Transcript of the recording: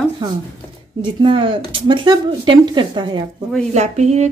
हाँ, जितना मतलब टेम्प्ट करता है आपको। वही स्लैब पे ही।